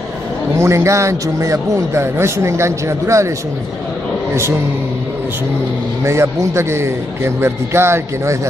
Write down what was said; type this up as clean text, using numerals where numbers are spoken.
Como un enganche, un media punta, no es un enganche natural, es un media punta que es vertical, que no es de